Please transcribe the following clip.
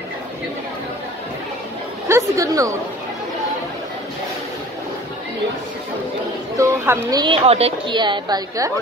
खुश गुन्नू। तो हमने ऑर्डर किया है बर्गर।